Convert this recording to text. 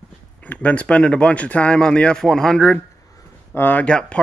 Been spending a bunch of time on the F100. Got